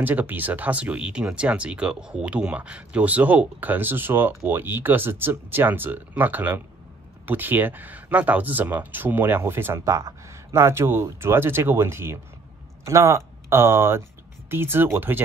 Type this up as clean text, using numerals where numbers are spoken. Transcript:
这个笔舌它是有一定的这样子一个弧度嘛，有时候可能是说我一个是这样子，那可能不贴，那导致什么出墨量会非常大，那就主要就这个问题。那第一支我推荐。